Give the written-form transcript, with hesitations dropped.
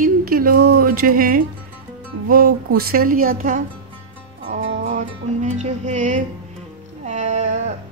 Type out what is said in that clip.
3 kilo जो है वो कूसे लिया था और उनमें जो है।